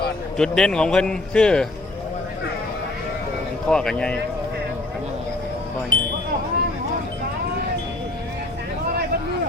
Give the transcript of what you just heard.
จุดเด่นของเพิ่นคือ ข้อกันใหญ่ ครับ ข้อใหญ่